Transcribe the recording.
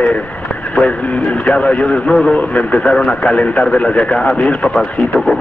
Pues ya yo desnudo, me empezaron a calentar de las de acá. A ver, papacito, ¿cómo?